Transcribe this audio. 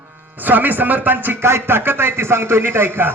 स्वामी समर्थांची काय ताकद आहे ती सांगतोय, नीट ऐका.